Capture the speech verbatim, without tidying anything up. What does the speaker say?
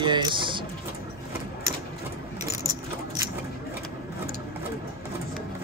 Ace.